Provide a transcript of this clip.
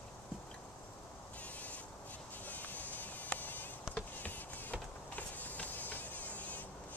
(no speech)